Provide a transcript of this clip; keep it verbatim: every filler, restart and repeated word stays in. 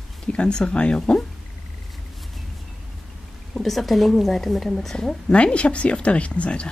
Die ganze Reihe rum. Du bist auf der linken Seite mit der Mütze, ne? Nein, ich habe sie auf der rechten Seite.